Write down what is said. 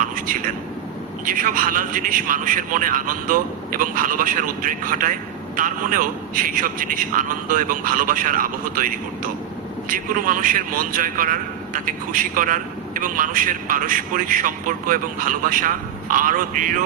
মানুষ ছিলেন। যেসব হালাল জিনিস মানুষের মনে আনন্দ এবং ভালোবাসার উদ্রেক ঘটায়, তার মনেও সেই সব জিনিস আনন্দ এবং ভালোবাসার আবহ তৈরি করত। যে কোনো মানুষের মন জয় করার, তাকে খুশি করার এবং মানুষের পারস্পরিক সম্পর্ক এবং ভালোবাসা আরও দৃঢ়।